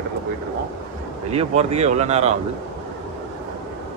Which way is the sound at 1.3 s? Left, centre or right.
Centre.